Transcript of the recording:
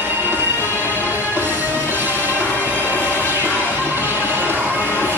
(no speech)